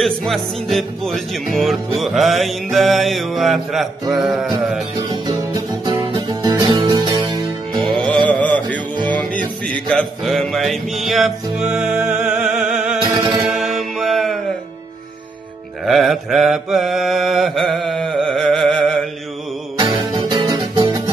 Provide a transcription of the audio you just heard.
Mesmo assim, depois de morto, ainda eu atrapalho. Morre o homem, fica a fama e minha fama dá trabalho.